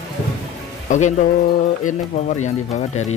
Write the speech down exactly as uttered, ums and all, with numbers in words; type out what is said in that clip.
Oke, untuk ini power yang dibawa dari